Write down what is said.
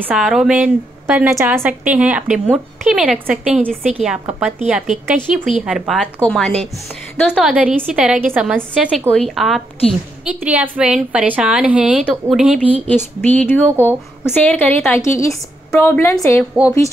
इशारों में पर नचा सकते हैं, अपने मुट्ठी में रख सकते हैं, जिससे कि आपका पति आपकी कही हुई हर बात को माने। दोस्तों, अगर इसी तरह की समस्या से कोई आपकी मित्र या फ्रेंड परेशान हैं तो उन्हें भी इस वीडियो को शेयर करें ताकि इस प्रॉब्लम से वो भी।